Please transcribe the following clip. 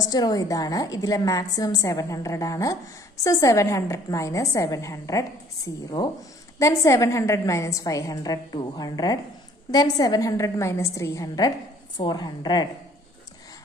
First row ഇതാണ്. ഇതിലെ maximum 700 ആണ്. So 700 minus 700, 0. Then 700 minus 500, 200. Then 700 minus 300, 400.